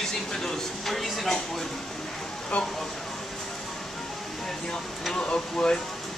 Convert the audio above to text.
Using for those? We're using oak wood. Oak. You know, little oak wood.